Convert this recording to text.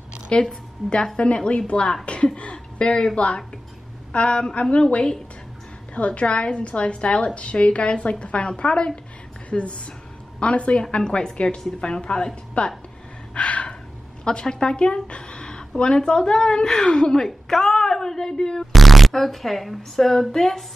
It's definitely black, very black. I'm gonna wait till it dries, until I style it, to show you guys like the final product, because honestly, I'm quite scared to see the final product, but I'll check back in when it's all done. Oh my god, what did I do? Okay, so this